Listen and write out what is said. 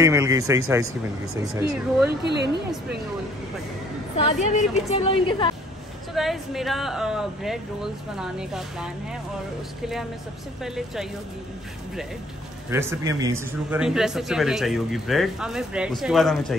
मिल गई, सही साइज की मिल गई, सही साइज की। रोल की लेनी है, स्प्रिंग रोल की। सादिया मेरी पिक्चर लो इनके साथ। सो गाइस, मेरा ब्रेड रोल्स बनाने का प्लान है और उसके लिए हमें सबसे पहले चाहिए होगी ब्रेड। रेसिपी हम यहीं से शुरू करेंगे। सबसे पहले चाहिए होगी ब्रेड, हमें ब्रेड, उसके बाद हमें चाहिए।